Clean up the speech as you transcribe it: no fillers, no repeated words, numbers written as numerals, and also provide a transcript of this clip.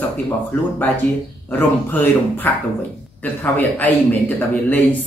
សុខភាពរបស់ខ្លួនបែរជារំភើយរំផាត់ទៅវិញ គិតថាវាអីមិនមែន គិតថាវាលេង។